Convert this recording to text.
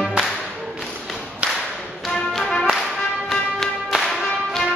(no speech)